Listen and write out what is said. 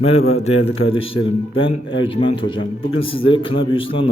Merhaba değerli kardeşlerim, ben Ercüment Hocam. Bugün sizlere kına büyüsünü anlatacağım.